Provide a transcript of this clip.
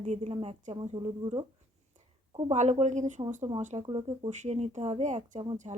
দিয়ে দিলাম 1 চামচ হলুদ গুঁড়ো। খুব ভালো করে কিন্তু সমস্ত মশলাগুলোকে কষিয়ে নিতে হবে। 1 চামচ ঝাল।